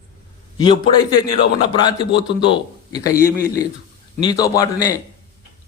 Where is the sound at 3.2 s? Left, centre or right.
Left.